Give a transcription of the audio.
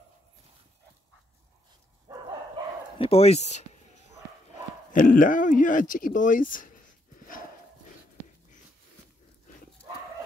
Hey boys. Hello, yeah, cheeky boys.